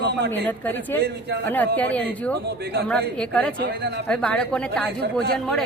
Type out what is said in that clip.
પણ મહેનત કરી છે અને અત્યારે એનજીઓ હમણાં એ કરે છે. હવે બાળકોને તાજું ભોજન મળે.